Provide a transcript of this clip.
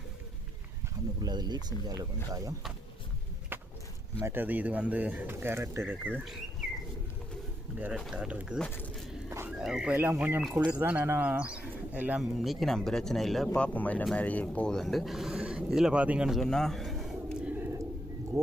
ஒன்றுக்குள்ள அது லீக்ஸ் செஞ்சாலும் காயம். மற்றது இது வந்து கேரட் இருக்குது, கேரட் ஆட் இருக்குது. இப்போ எல்லாம் கொஞ்சம் குளிர் தான், ஆனால் எல்லாம் நீக்கினோம், பிரச்சனை இல்லை. பார்ப்போம் என்ன மாதிரி போகுதுண்டு. இதில் பார்த்தீங்கன்னு சொன்னால்.